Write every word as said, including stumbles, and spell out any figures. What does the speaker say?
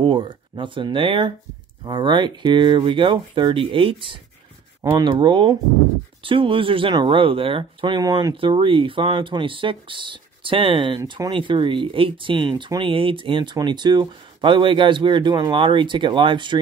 Nothing there. All right, here we go. thirty-eight on the roll. Two losers in a row there. twenty-one, three, five, twenty-six, ten, twenty-three, eighteen, twenty-eight, and twenty-two. By the way, guys, we are doing lottery ticket live stream.